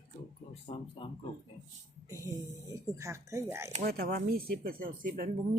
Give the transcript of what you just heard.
993398 เฮ้ คือคักแท้ใหญ่ โอ้ย แต่ว่ามี 10 ก็สิเอา 10 แล้วมันบ่มี